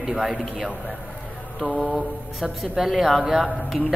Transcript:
Divide किया हुआ है। तो सबसे पहले आ गया किंगडम।